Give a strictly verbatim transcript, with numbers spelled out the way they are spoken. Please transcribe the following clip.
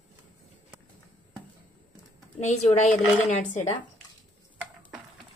നെയ്യ് ചൂടായി അതിലേക്ക് നട്ട്സ് ഇടാം.